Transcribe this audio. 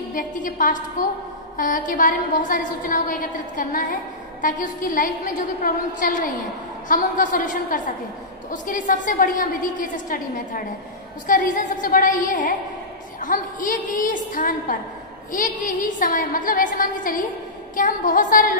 व्यक्ति के पास्ट को के बारे में बहुत सारी सूचनाओं को एकत्रित करना है ताकि उसकी लाइफ में जो भी प्रॉब्लम चल रही है हम उनका सॉल्यूशन कर सकें। तो उसके लिए सबसे बढ़िया विधि case study method है। उसका रीज़न सबसे बड़ा ये है कि हम एक ही स्थान पर एक ही समय, मतलब ऐसे मान के चलिए कि हम बहुत सारे।